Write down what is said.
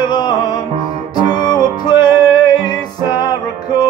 To a place I recall.